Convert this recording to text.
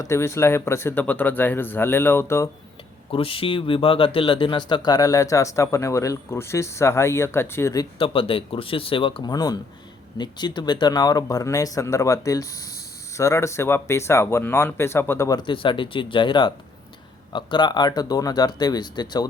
23ला हे प्रसिद्धपत्र जाहीर झालेलं होतं. कृषी विभागातील अधीनस्थ कार्यालयाच्या आस्थापनेवरील कृषी सहाय्यकाची रिक्त पदे कृषी सेवक म्हणून निश्चित वेतनावर भरणे संदर्भातील सरळ सेवा पेसा व नॉन पेसा पदभरतीसाठीची जाहिरात 11/8/2023 ते 14.